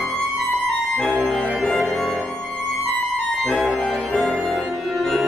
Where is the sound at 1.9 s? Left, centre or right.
Centre.